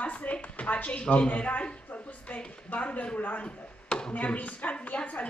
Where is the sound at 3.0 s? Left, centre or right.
Left.